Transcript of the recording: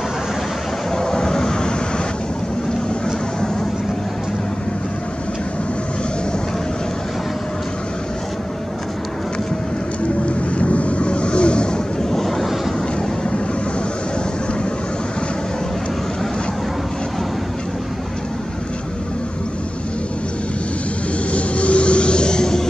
(no speech)